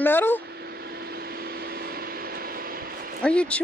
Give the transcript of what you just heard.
Metal? Are you chewing?